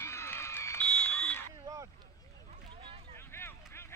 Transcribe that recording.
Run.